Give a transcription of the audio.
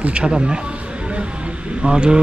पूछा था हमने। और।